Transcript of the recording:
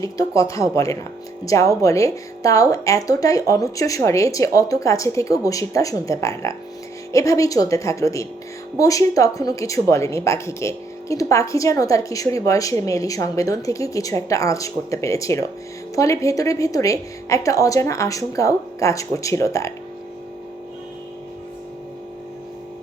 অতিরিক্ত কথাও বলে না, যাও বলে তাও এতটাই অনুচ্চ স্বরে যে অত কাছে থেকেও বশির তা শুনতে পায় না। এভাবেই চলতে থাকলো দিন। বশির তখনও কিছু বলেনি পাখিকে, কিন্তু পাখি যেন তার কিশোরী বয়সের মেয়েলি সংবেদন থেকে কিছু একটা আঁচ করতে পেরেছিল। ফলে ভেতরে ভেতরে একটা অজানা আশঙ্কাও কাজ করছিল তার।